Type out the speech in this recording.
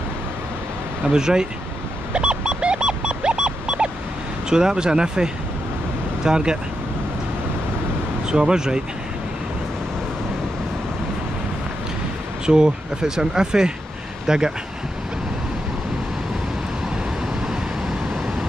I was right. So that was an iffy target. So I was right. So if it's an iffy, dig it.